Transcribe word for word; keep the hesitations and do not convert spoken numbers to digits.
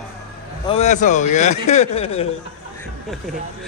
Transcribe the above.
अब ऐसा हो गया।